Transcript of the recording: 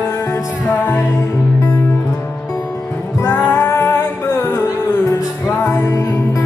Fly, blackbirds fly.